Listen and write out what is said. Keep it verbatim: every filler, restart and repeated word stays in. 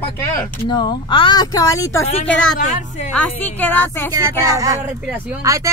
¿Para qué? No. Ah, cabalito, así quédate. Así quédate, así quédate. La respiración. Ahí te